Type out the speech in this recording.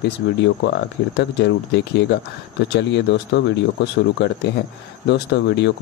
इस वीडियो को आखिर तक ज़रूर देखिएगा। तो चलिए दोस्तों, वीडियो को शुरू करते हैं। दोस्तों, वीडियो को